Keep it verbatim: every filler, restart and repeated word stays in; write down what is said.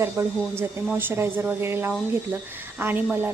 गडबड होऊन जाते. मॉइश्चरायझर वगैरे लावून घेतलं आणि मला.